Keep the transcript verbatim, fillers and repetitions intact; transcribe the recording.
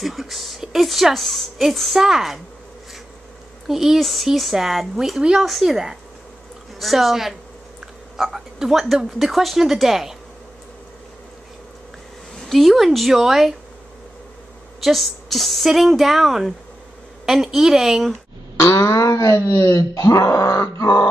It's just, it's sad. He's, he's sad. We, we all see that. So, sad. Uh, what the, the question of the day. Do you enjoy just, just sitting down and eating animal crackers?